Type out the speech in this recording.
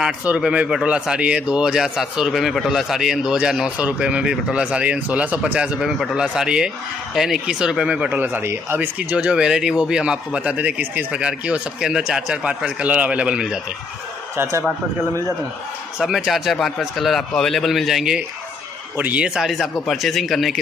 800 रुपये में भी पटोला साड़ी है, 2700 रुपये में पटोला साड़ी है, 2900 रुपये में भी पटोला साड़ी है, 1650 रुपये में पटोला साड़ी है एंड 2100 रुपये में पटोला साड़ी है। अब इसकी जो जो वेराइटी वो भी हम आपको बताते थे किस किस प्रकार की, और सबके अंदर 4-4 5-5 कलर अवेलेबल मिल जाते हैं। 4-4 5-5 कलर मिल जाते हैं, सब में 4-4 5-5 कलर आपको अवेलेबल मिल जाएंगे। और ये साड़ीज़ आपको परचेसिंग करने के